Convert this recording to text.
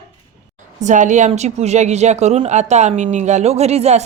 झाली आमची पूजा गिजा करून, आता आम्ही निघालो घरी जा.